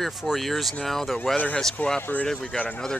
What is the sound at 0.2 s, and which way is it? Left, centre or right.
Speech, centre.